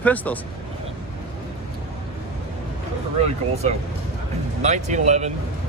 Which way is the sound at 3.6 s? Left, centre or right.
Right.